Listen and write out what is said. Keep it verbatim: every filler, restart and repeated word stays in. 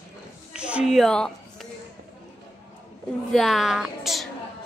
Drop that.